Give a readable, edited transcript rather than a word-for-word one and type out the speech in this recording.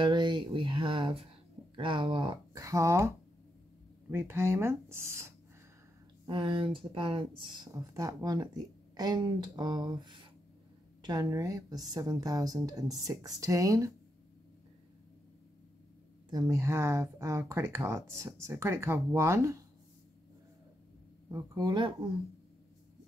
We have our car repayments and the balance of that one at the end of January was 7,016. Then we have our credit cards. So credit card one, we'll call it.